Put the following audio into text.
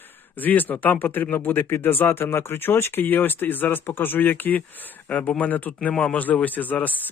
Звісно, там потрібно буде підв'язати на крючочки. Є ось, і зараз покажу які, бо в мене тут нема можливості зараз.